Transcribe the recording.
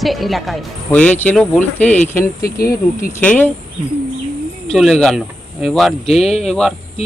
এলাকায়। হয়েছিল বলতে এখান থেকে রুটি খেয়ে চলে গেল। এবার কি।